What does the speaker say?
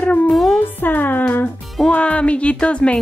Hermosa. ¡Wow, amiguitos! Me